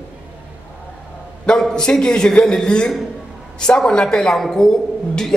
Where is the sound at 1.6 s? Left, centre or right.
Centre.